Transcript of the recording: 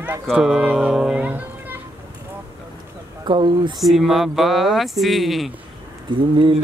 कौसीमा बसी। तिमी।